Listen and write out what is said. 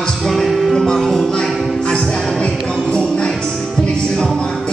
Was running for my whole life. I sat awake on cold nights, pacing on my feet.